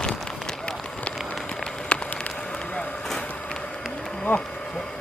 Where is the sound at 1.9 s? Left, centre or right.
Left.